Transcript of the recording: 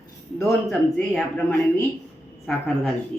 2 चमचे याप्रमाणे मी साखर घालते.